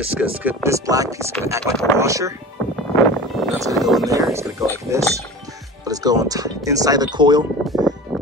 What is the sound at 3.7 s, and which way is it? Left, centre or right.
Speech, centre.